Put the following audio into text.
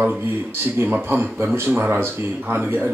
ꯒꯤ ꯁꯤꯒꯤ ꯃꯐꯝ ꯒꯝꯚꯤꯔ ꯁꯤꯡ ꯃꯍꯥꯔꯥꯖꯀꯤ ꯍꯥꯟꯅꯒꯤ।